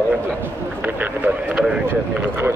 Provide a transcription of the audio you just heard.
Участников.